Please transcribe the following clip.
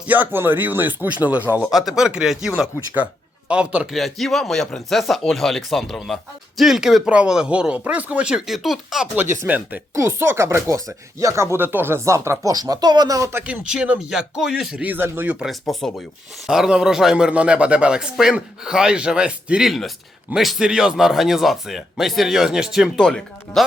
Як воно рівно і скучно лежало. А тепер креативна кучка. Автор креатива — моя принцеса Ольга Олександровна. Тільки відправили гору оприскувачів, і тут аплодисменти. Кусок абрикоси, яка буде теж завтра пошматована отаким чином якоюсь різальною приспособою. Гарно врожай, мирного неба, дебелих спин, хай живе стерильність. Ми ж серйозна організація. Ми серйозніш, чим Толік. Да?